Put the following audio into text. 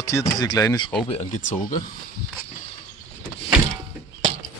Hier diese kleine Schraube angezogen.